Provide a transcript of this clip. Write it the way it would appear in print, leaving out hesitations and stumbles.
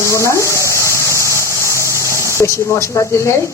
না, বেশি মশলা দিলে।